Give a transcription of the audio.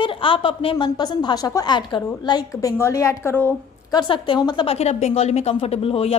फिर आप अपने मनपसंद भाषा को ऐड करो, लाइक बंगाली ऐड करो, कर सकते हो, मतलब आखिर आप बंगाली में कंफर्टेबल हो या।